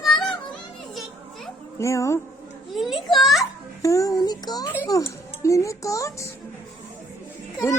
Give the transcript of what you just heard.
Bana bunu diyecekti. Ne o? Unicorn. Ha, unicorn. Unicorn. Bu.